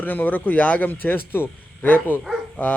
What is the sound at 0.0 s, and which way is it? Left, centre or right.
A man's voice, left.